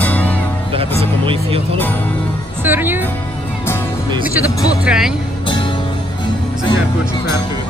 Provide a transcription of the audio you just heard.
De hát ezek a mai fiatalok. Szörnyű. Nézd. Micsoda botrány. Ez egy erkölcsi fertő.